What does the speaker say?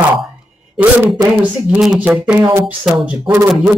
Ó, ele tem o seguinte, ele tem a opção de colorido.